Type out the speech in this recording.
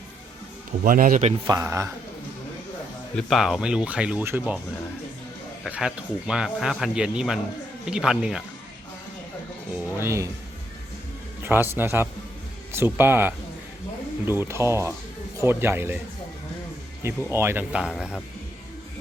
ผมว่าน่าจะเป็นฝา หรือเปล่าไม่รู้ใครรู้ช่วยบอกหน่อยนะ แต่แค่ถูกมาก 5,000 เยนนี่มันไม่กี่พันหนึ่งอะ่ะ โอ้นี่ Trust นะครับ Supra ดูท่อโคตรใหญ่เลย นี่พวก oil ต่างๆนะครับ